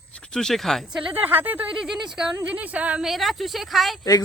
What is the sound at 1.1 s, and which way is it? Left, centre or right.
Speech, right.